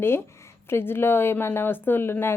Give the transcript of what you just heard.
ఫ్రిడ్జ్లో ఏమైనా వస్తువులు ఉన్నా.